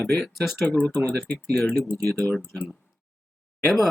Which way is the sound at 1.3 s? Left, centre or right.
Left.